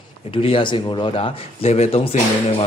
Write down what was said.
ဒုတိယအဆင့်ကိုတော့ဒါ level 3ဆင့်နဲ့မှာ။